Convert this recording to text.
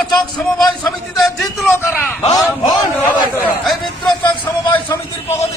চক সমবায় সমিতিতে জিতলো কারা? এই মিত্রচক সমবায় সমিতির প্রগতি।